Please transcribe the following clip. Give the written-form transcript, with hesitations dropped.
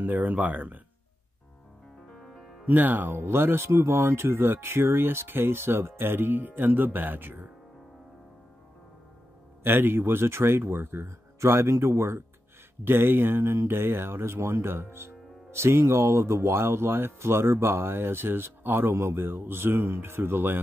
Their environment. Now, let us move on to the curious case of Eddie and the Badger. Eddie was a trade worker, driving to work day in and day out as one does, seeing all of the wildlife flutter by as his automobile zoomed through the landscape.